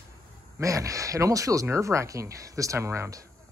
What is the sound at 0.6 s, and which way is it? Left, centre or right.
Speech, right.